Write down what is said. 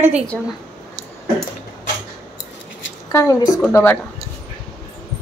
ଦେଇଛ। କାହିଁ ବିସ୍କୁଟ ଡବାଟା?